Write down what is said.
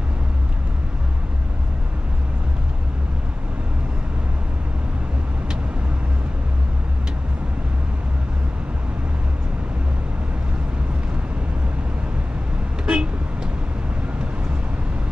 (no speech)